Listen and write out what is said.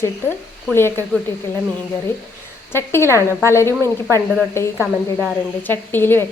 ഇട്ടിട്ട് പുളിയൊക്കെ കൂട്ടിയിട്ടുള്ള മീൻകറി ചട്ടിയിലാണ്. പലരും എനിക്ക് പണ്ട് തൊട്ടേ ഈ കമന്റ് ഇടാറുണ്ട്, ചട്ടിയിൽ.